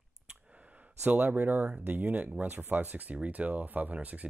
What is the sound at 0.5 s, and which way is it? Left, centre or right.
Speech, right.